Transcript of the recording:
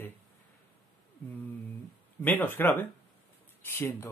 Menos grave, siendo